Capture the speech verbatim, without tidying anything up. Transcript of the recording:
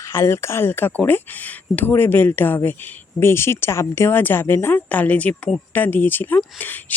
হালকা হালকা করে ধরে বেলতে হবে, বেশি চাপ দেওয়া যাবে না, তাহলে যে পুরটা দিয়েছিলাম।